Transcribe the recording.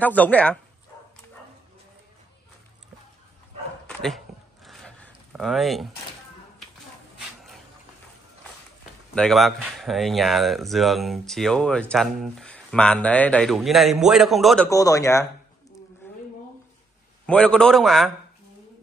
Thóc giống đấy ạ? Đi. Đấy. Đây các bác, nhà giường, chiếu, chăn, màn đấy, đầy đủ như này thì muỗi nó không đốt được cô rồi nhỉ? Muỗi nó có đốt không ạ?